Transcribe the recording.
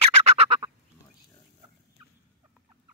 ماشاءاللہ۔